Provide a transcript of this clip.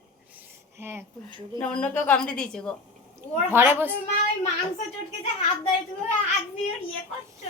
হ্যাঁ, খুব জোরে। না, অন্য কেউ কামড়ে দিয়েছে গো। ঘরে বসে। মা ওই মাংস চটকেছে, হাত দেয়, তুমি ওই হাত দিয়ে ইয়ে করছো।